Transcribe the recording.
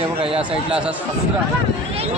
हे बघा, या साईडला असा समुद्र आहे.